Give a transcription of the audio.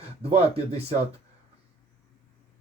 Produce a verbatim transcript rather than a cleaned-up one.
два п'ятдесят.